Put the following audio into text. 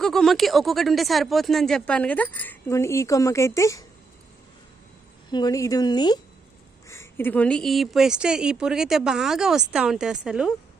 ఒక్కొక్క కొమ్మకి ఒక్కొక్కటి ఉంటే సరిపోతుందని చెప్పాను కదా. ఇదిగోండి ఈ కొమ్మకైతే ఇదిగోండి ఇది ఉంది. ఇదిగోండి ఈ పెస్ట్, ఈ పురుగు అయితే బాగా వస్తూ ఉంటుంది అసలు.